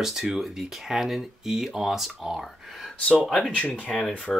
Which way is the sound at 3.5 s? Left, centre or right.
Left.